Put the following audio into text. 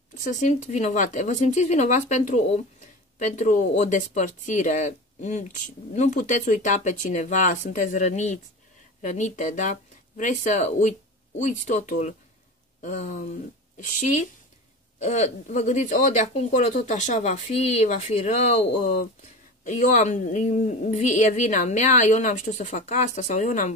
Se simt vinovate. Vă simțiți vinovați pentru o despărțire. Nu puteți uita pe cineva, sunteți răniți, rănite, da? Vrei să uiți totul. Și vă gândiți, oh, de acum încolo tot așa va fi, va fi rău, e vina mea, eu n-am știut să fac asta sau eu n-am.